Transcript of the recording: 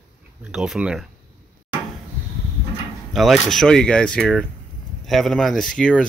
And go from there. I like to show you guys here, having them on the skewers.